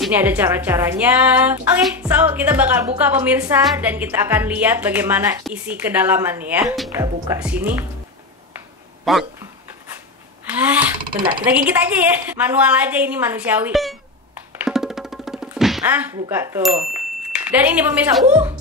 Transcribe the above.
Ini ada cara-caranya. Oke, so kita bakal buka pemirsa dan kita akan lihat bagaimana isi kedalamannya ya. Kita buka sini. Ah, bentar, kita gigit aja ya. Manual aja ini, manusiawi. Ah, buka tuh. Dan ini pemirsa,